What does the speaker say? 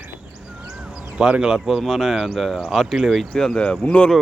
பாருங்கள், அற்புதமான அந்த ஆற்றிலே வைத்து அந்த முன்னோர்கள்.